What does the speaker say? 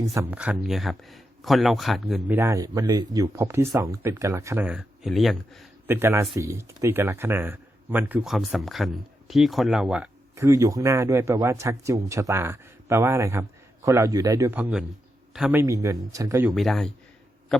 สำคัญไงครับ คนเราขาดเงินไม่ได้ มันเลยอยู่ภพที่สองติดกับลัคนา เห็นหรือยัง ติดกับราศีติดกับลัคนา มันคือความสำคัญที่คนเราอะคืออยู่ข้างหน้าด้วยแปลว่าชักจูงชะตา แปลว่าอะไรครับ คนเราอยู่ได้ด้วยเพราะเงิน ถ้าไม่มีเงินฉันก็อยู่ไม่ได้ ก็